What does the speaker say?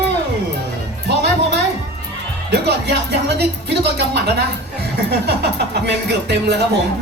พอไหมพอไหม เดี๋ยวก่อนยังแล้วนี่พิธีกรกำหมัดแล้วนะ เมมเกือบเต็มเลยครับผม